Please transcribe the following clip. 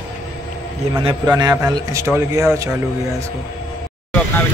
ये मैंने पूरा नया पैनल इंस्टॉल किया और चालू किया इसको। तो अपना।